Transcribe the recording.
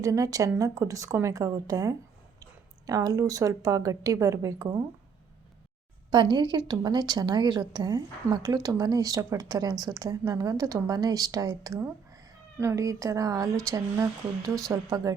ಇದನ್ನು ಚೆನ್ನಾಗಿ ಕುದಿಸ್ಕೊಬೇಕಾಗುತ್ತೆ. ಹಾಲು ಸ್ವಲ್ಪ ಗಟ್ಟಿ ಬರಬೇಕು. ಪನ್ನೀರ್ ಖೀರ್ ತುಂಬಾ ಚೆನ್ನಾಗಿರುತ್ತೆ, ಮಕ್ಕಳು ತುಂಬಾ ಇಷ್ಟಪಡ್ತಾರೆ ಅನಿಸುತ್ತೆ. ನನಗಂತೂ ತುಂಬಾ ಇಷ್ಟ ಆಯಿತು. ನೋಡಿ, ಈ ಥರ ಹಾಲು ಚೆನ್ನಾಗಿ ಕುದ್ದು ಸ್ವಲ್ಪ ಗಟ್ಟಿ.